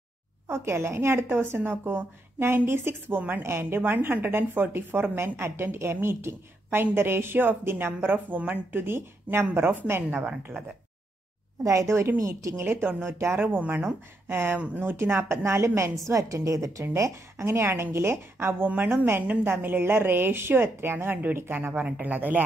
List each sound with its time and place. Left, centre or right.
0.5 s a woman's voice: right
8.7 s speech: right
9.6 s a woman's voice: right
11.6 s a woman's voice: right
13.4 s a woman's voice: right
16.9 s a woman's voice: right